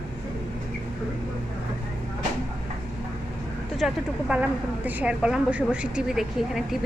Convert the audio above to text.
তো যতটুকু পারলাম আপনাদের শেয়ার করলাম। বসে বসে টিভি দেখি, এখানে টিভি।